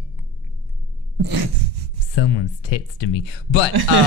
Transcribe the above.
Someone's tits to me. But